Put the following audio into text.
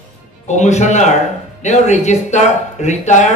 Commissioner, তেওঁ retired.